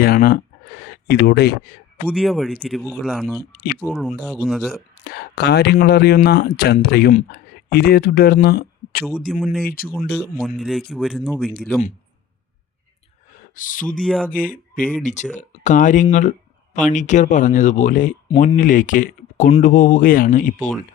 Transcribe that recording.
ഇതോടെ പുതിയ വഴിത്തിരിവുകളാണ് ഇപ്പോൾ ഉണ്ടാകുന്നത്. കാര്യങ്ങളറിയുന്ന ചന്ദ്രയും ഇതേ തുടർന്ന് ചോദ്യമുന്നയിച്ചുകൊണ്ട് മുന്നിലേക്ക് വരുന്നുവെങ്കിലും സുധിയാകെ പേടിച്ച് കാര്യങ്ങൾ പണിക്കർ പറഞ്ഞതുപോലെ മുന്നിലേക്ക് കൊണ്ടുപോവുകയാണ് ഇപ്പോൾ.